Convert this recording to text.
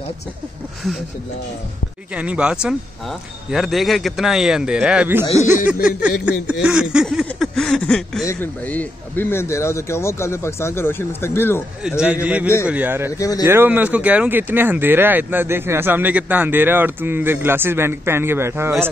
कहनी बात सुन। हाँ? यार देख है कितना ये अंधेरा है अभी। भाई एक मिनट, एक मिनट, एक मिनट, एक मिनट भाई, अभी मैं अंधेरा हूँ तो क्या हुआ, कल मैं पाकिस्तान का रोशन मुस्तकबिल हूँ। जी जी बिल्कुल यार। यार वो मैं उसको कह रहा हूँ कि इतने अंधेरा है, इतना देख रहे हैं सामने कितना अंधेरा है और तुम ग्लासेस पहन के बैठा।